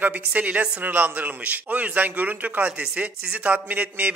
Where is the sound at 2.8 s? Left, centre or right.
Centre.